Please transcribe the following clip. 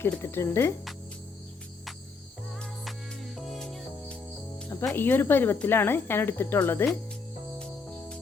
എടുത്തിട്ടുണ്ട്. അപ്പോൾ ഈ ഒരു പരുവത്തിലാണ് ഞാൻ എടുത്തിട്ടുള്ളത്.